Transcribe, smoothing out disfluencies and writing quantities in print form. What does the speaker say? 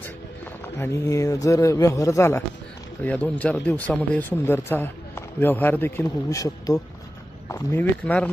आणि जर व्यवहार झाला तर या 2-4 दिवसामध्ये सुंदरचा व्यवहार देखील होऊ शकतो. मी विकणार.